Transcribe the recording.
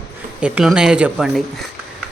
ఎట్లున్నాయో చెప్పండి.